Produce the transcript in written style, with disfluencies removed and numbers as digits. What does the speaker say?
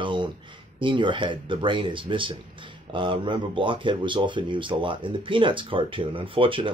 In your head, the brain is missing. Remember, Blockhead was often used a lot in the Peanuts cartoon. Unfortunately,